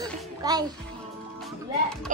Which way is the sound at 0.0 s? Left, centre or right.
Centre.